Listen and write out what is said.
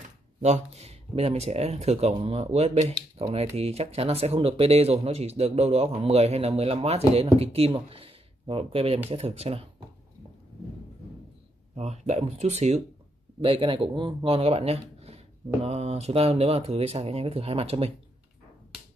Rồi, bây giờ mình sẽ thử cổng USB. Cổng này thì chắc chắn là sẽ không được PD rồi, nó chỉ được đâu đó khoảng 10 hay là 15W gì đấy là cái kim rồi. Rồi, ok, bây giờ mình sẽ thử xem nào. Rồi, đợi một chút xíu. Đây, cái này cũng ngon các bạn nhé. Chúng ta nếu mà thử dây sạc thì anh em cứ thử hai mặt cho mình.